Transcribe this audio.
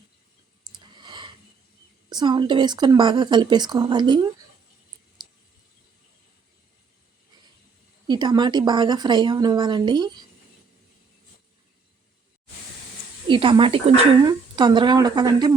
Salt వేసుకొని బాగా కలిపేసుకోవాలి. ఈ టమాటీ బాగా ఫ్రై అవనివ్వాలండి. ఈ టమాటీ కొంచెం తొందరగా ఉడకాలంటే.